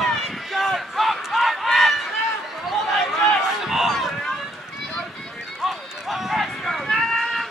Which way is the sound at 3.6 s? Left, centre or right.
Centre.